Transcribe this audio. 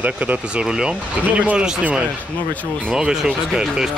Да, когда ты за рулем, то ты не можешь снимать. Много чего упускаешь. Много чего упускаешь. То есть